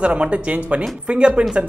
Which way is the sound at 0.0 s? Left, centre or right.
Right.